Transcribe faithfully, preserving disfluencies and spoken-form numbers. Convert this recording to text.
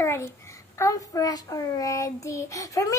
Already. I'm fresh already. For me.